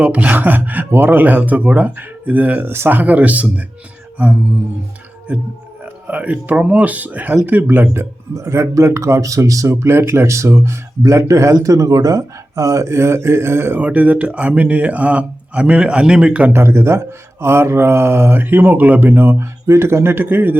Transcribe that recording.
లోపల oral health కూడా ఇది సహకరిస్తుంది. It promotes healthy blood, red blood corpuscles, platelets, blood హెల్త్ను కూడా. What is that, anaemic అంటారు కదా, are haemoglobin, వీటికన్నిటికీ ఇది.